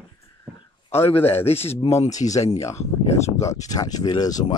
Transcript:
Over there, this is Monte Zegna. Yeah, it's all like detached villas and what